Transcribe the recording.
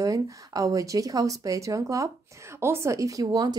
Join our Jetty House Patreon club. Also, if you want